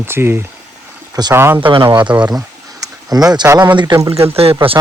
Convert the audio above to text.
మంచి ప్రశాంతమైన వాతావరణం. అందరూ చాలామందికి టెంపుల్కి వెళ్తే.